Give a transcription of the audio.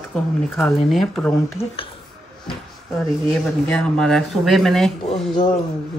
को हमने खा लेने हैं परोंठे। और ये बन गया हमारा। सुबह मैंने।